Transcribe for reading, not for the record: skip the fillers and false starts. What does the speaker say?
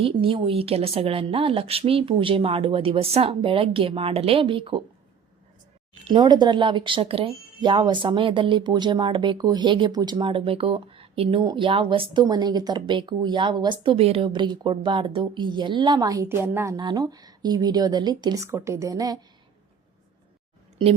ನೀವು ಈ ಕೆಲಸಗಳನ್ನು ಲಕ್ಷ್ಮೀ ಪೂಜೆ ಮಾಡುವ ದಿವಸ ಬೆಳಗ್ಗೆ ಮಾಡಲೇಬೇಕು. ನೋಡಿದ್ರಲ್ಲ ವೀಕ್ಷಕರೇ, ಯಾವ ಸಮಯದಲ್ಲಿ ಪೂಜೆ ಮಾಡಬೇಕು, ಹೇಗೆ ಪೂಜೆ ಮಾಡಬೇಕು, ಇನ್ನು ಯಾವ ವಸ್ತು ಮನೆಗೆ ತರಬೇಕು, ಯಾವ ವಸ್ತು ಬೇರೆಯೊಬ್ಬರಿಗೆ ಕೊಡಬಾರ್ದು, ಈ ಎಲ್ಲ ಮಾಹಿತಿಯನ್ನು ನಾನು ಈ ವಿಡಿಯೋದಲ್ಲಿ ತಿಳಿಸ್ಕೊಟ್ಟಿದ್ದೇನೆ.